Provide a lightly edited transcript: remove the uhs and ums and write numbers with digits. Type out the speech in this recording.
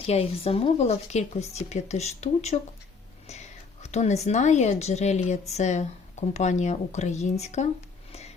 Я їх замовила в кількості 5 штучок. Хто не знає, Джерелія – це компанія українська.